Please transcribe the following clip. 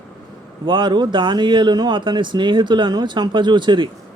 వారు దానియేలును అతని స్నేహితులను చంపజూచిరి.